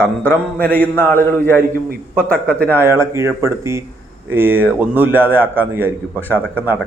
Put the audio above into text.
തന്ത്രം മെനയുന്ന ആളുകൾ വിചാരിക്കും ഇപ്പം തക്കത്തിന് അയാളെ കീഴ്പ്പെടുത്തി ഒന്നുമില്ലാതെ ആക്കാമെന്ന് വിചാരിക്കും. പക്ഷെ അതൊക്കെ.